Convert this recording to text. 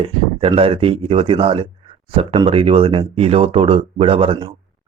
2024 September 20-ന് ഈ ലോകത്തോട് വിട പറഞ്ഞു.